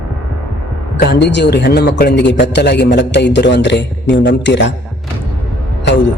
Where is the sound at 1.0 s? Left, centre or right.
Left.